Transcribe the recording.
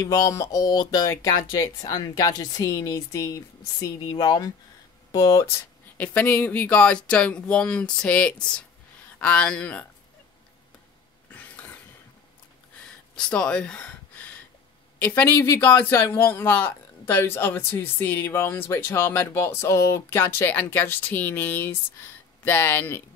ROM or the Gadget and Gadgetinis cdrom. But if any of you guys don't want it and start, if any of you guys don't want that, those other two CD-ROMs, which are Medabots or Gadget and Gadgetinis, then